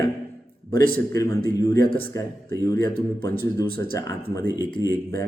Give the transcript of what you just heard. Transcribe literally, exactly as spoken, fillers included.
बरेच शेतकरी म्हणतील, युरिया कसं काय? तर युरिया तुम्ही पंचवीस दिवसाच्या आतमध्ये एकरी एक बॅग.